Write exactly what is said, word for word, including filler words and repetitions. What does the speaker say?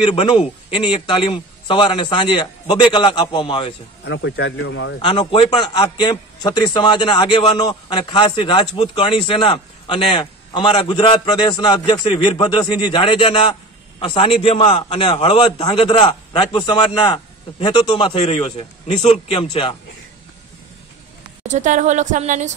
બનવું એની એક તાલીમ સવાર અને સાંજે બબે કલાક આપવામાં આવે છે. આનો કોઈ ચાર્જ લેવામાં આવે? આનો કોઈ પણ આ કેમ્પ છત્રીસ સમાજના આગેવાનો અને ખાસ શ્રી રાજપૂત કરણી સેના અને અમારા ગુજરાત પ્રદેશના અધ્યક્ષ શ્રી વીરભદ્રસિંહજી જાડેજાના સાનિધ્યમાં અને હળવદ ધાંગધ્રા રાજપૂત સમાજના નેતૃત્વમાં થઈ રહ્યો છે. નિઃશુલ્ક કેમ્પ છે આ. જોતા રહો લોકસામના ન્યૂઝ.